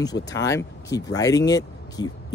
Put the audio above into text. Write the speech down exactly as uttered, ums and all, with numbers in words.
With time, keep writing it, keep